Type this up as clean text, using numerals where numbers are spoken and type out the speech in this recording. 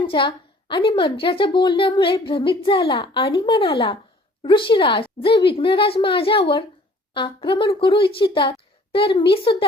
आणि मंत्र्याच्या बोलण्यामुळे भ्रमित झाला आणि म्हणाला, ऋषीराज, जर विघ्नराज माझ्यावर आक्रमण करू इच्छितात तर मी सुद्धा.